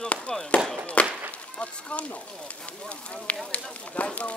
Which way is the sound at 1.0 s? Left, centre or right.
Left.